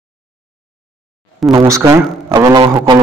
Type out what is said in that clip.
নমস্কাৰ আপোনালোক সকলো।